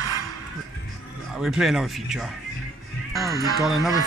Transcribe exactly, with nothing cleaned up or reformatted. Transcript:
We play another feature. Oh, we got another.